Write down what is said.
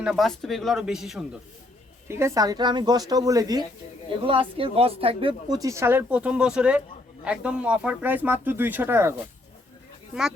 না, বাস্তবে এগুলো আরো বেশি সুন্দর, ঠিক আছে? আর এটা আমি গজটাও বলে দিই, এগুলো আজকের গজ থাকবে 25 সালের প্রথম বছরের একদম অফার প্রাইস মাত্র 200 টাকা গজ। মাত্র।